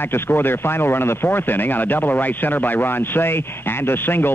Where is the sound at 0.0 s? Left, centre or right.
Left.